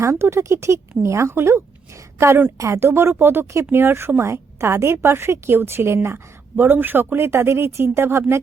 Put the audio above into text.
সিদ্ধান্তটা কি ঠিক নেওয়া হলো? কারণ এত বড় পদক্ষেপ নেওয়ার সময় তাদের পাশে কেউ ছিলেন না, বরং সকলে তাদের এই চিন্তাভাবনা।